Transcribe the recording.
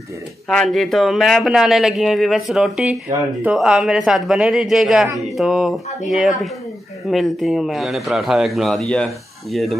हाँ जी, तो मैं बनाने लगी हूँ बस रोटी। तो आप मेरे साथ बने रहिएगा। तो ये अभी मिलती हूँ मैं। मैंने पराठा एक बना दिया ये।